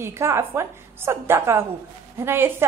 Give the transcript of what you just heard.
عفوا صدقه. هنا.